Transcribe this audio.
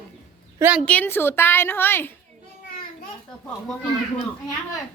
เรื่องกินสู่ตายนะเฮ้ย ตัวพ่อหัวหอยพี่น้อง ยังเลย